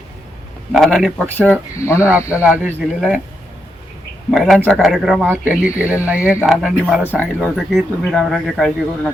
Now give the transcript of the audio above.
दादांनी पक्ष म्हणून आपल्याला आदेश दिलेला आहे. महिलांचा कार्यक्रम हा त्यांनी केलेला नाही आहे. दादांनी मला सांगितलं होतं की तुम्ही रामराजे काळजी करू नका.